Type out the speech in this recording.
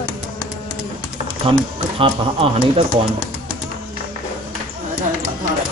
ထမ်ꩻထာꩻအဝ်ႏဟန်ႏနီꩻတခွန်။